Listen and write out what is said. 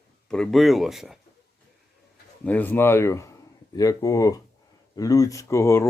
Прибилося. Не знаю, якого людського.